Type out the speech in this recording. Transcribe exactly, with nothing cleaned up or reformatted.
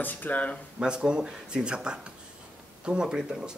Sí, claro. Más cómodo, sin zapatos. ¿Cómo aprietan los